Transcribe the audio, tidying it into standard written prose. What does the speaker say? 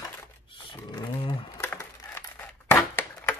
So.